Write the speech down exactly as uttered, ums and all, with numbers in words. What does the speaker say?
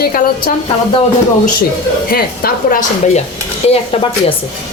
যে কালার চান কালার দেওয়া যাবে অবশ্যই। হ্যাঁ, তারপরে আসেন ভাইয়া, এই একটা বাটি আছে।